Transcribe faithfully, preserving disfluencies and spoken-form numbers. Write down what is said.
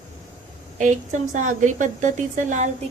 एक चमचा आगरी पद्धतीचं लाल.